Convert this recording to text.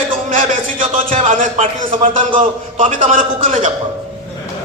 કે હું મેં બેસી જતો છે અને પાર્ટીને સમર્થન કરું, તો બી તમારે કુકરને જ આપવાનું.